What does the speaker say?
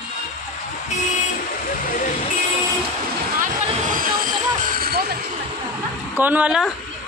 कौन वाला?